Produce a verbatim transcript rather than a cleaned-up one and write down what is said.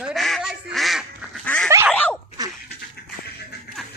ধইরা ফেলাইছি।